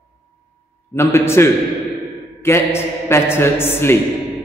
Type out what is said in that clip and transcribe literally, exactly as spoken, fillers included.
Number two, get better sleep.